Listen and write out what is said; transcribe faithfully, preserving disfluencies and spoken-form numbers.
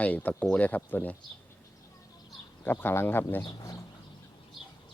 ตะโกเลยครับตัวนี้ กับข้างหลังครับนี่